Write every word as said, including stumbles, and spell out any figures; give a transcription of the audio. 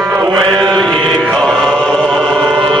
Will ye come?